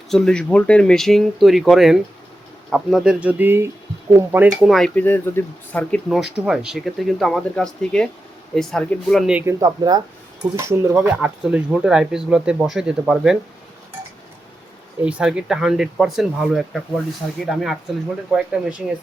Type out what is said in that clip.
40 ভোল্টের মেশিন তৈরি করেন, আপনাদের যদি কোম্পানির কোনো আইপিএসের যদি সার্কিট নষ্ট হয়, সেক্ষেত্রে কিন্তু আমাদের কাছ থেকে এই সার্কিটগুলো নিয়ে কিন্তু আপনারা খুবই সুন্দরভাবে 48 ভোল্টের আইপিএসগুলোতে বসে দিতে পারবেন। এই সার্কিটটা 100% ভালো একটা কোয়ালিটি সার্কিট। আমি 48 ভোল্টের কয়েকটা মেশিন।